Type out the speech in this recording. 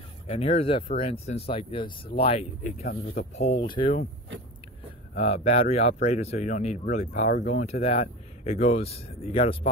And here's a, for instance, like this light. It comes with a pole too. Battery operated, so you don't need really power going to that. It goes, you got a spot.